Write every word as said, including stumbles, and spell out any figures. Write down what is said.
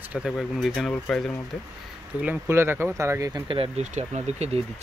থাকবে একদম রিজনেবল প্রাইসের মধ্যে। তো এগুলো আমি খুলে দেখাবো, তার আগে এখানকার অ্যাড্রেসটি আপনাদেরকে দিয়ে দিচ্ছি।